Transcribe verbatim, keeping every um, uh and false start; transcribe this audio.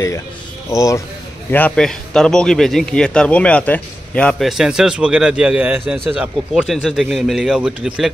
और यहाँ पे टर्बो की बेजिंग, ये टर्बो में आता है। यहाँ पे सेंसर्स वगैरह दिया गया है। सेंसर्स आपको फोर सेंसर्स देखने को मिलेगा विथ रिफ्लेक्ट।